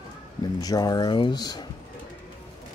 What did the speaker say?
Ninjaros.